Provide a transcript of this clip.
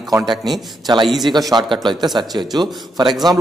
Contact ని చాలా ఈజీగా షార్ట్ కట్ లో అయితే సెర్చ్ చేయొచ్చు. For example.